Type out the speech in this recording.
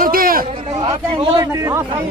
करते हैं।